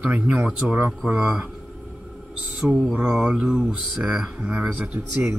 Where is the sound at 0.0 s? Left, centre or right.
Right.